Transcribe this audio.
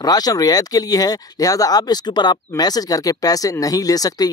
Ration रियायत के लिए है, लिहाजा आप इसके ऊपर आप मैसेज करके पैसे नहीं ले सकते।